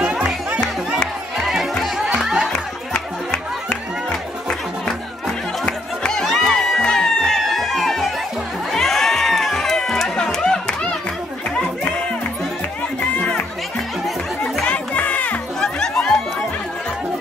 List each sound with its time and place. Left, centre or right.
1.4 s music: centre
2.5 s music: left
5.7 s music: centre
14.6 s chatter: left
15.6 s music: centre